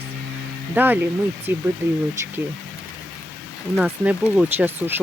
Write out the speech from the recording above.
Далі ми ці бедилочки, у нас не було часу, щоб